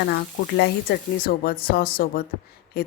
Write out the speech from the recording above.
ना कुठल्याही चटणीसोबत, सॉससोबत हे.